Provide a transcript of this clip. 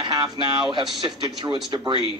Half now have sifted through its debris.